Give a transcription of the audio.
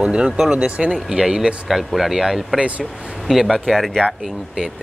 Pondrían todos los DCN y ahí les calcularía el precio y les va a quedar ya en Tether.